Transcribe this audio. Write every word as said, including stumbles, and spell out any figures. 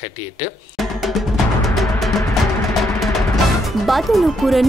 හැටියට. බදුලුපුර.